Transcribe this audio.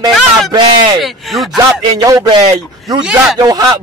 In my bag. You dropped in your bag. You dropped your hot.